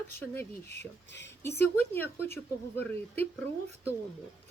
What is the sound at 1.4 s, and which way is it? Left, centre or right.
Speech, centre.